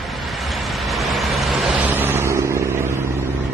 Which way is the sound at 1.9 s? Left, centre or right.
Right.